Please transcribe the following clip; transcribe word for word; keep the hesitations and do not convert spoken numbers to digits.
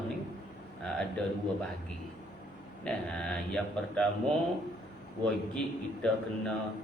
Ni ada dua bahagi. Nah, yang pertama wajib kita kena.